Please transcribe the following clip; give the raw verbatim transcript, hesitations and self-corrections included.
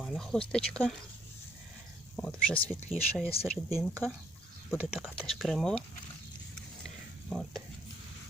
Хосточка. От вже світліша є серединка. Буде така теж кремова. От.